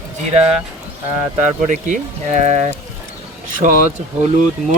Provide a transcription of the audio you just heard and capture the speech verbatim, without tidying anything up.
জিরা, তারপরে কি সজ, হলুদ।